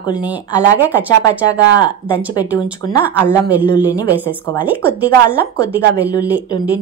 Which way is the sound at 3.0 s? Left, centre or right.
Centre.